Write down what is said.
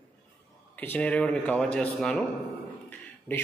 Kitchen area కూడా మీకు cover చేస్తున్నాను. డిష్.